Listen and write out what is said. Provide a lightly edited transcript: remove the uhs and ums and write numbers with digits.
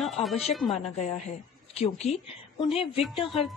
आवश्यक माना गया है, क्योंकि उन्हें विघ्नहर्ता।